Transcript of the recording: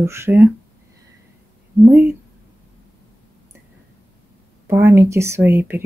Душе мы памяти своей.